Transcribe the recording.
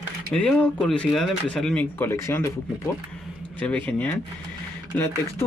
Me dio curiosidad de empezar mi colección de Funko Pop. Se ve genial. La textura.